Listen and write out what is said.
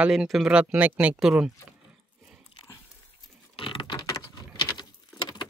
Kali ini pemberat naik, naik turun.